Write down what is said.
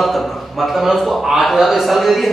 मत करना, मतलब मैंने उसको 8,000 तो इस साल के दे दिए।